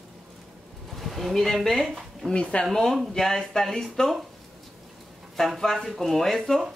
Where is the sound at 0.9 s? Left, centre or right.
Centre.